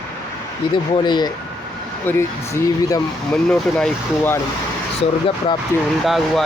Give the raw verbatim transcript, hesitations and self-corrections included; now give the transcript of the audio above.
ഇതുപോലെ ഒരു ജീവിതം മുന്നോട്ട് നയിക്കുവാനും സ്വർഗപ്രാപ്തി ഉണ്ടാകുവാനും.